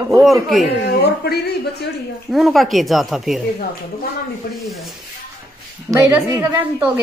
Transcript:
और के? और पड़ी रही बची है। उनका के जा था फिर? के जा था, दुकान में भी पड़ी है। भाई रश्मि का बहन तो।